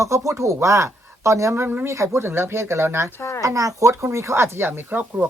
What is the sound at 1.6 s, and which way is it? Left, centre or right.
Speech, right.